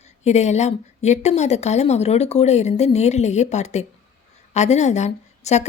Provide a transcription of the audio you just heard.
இதையெல்லாம் 8 மாத காலம் அவரோடு கூட இருந்து நேரிலேயே பார்த்தேன். அதனால்தான்.